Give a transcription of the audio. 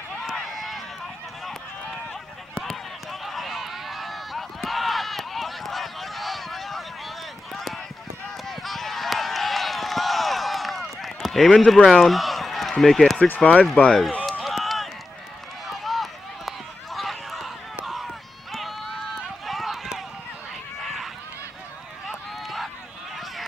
Heyman to Brown to make it 6-5 Buzz.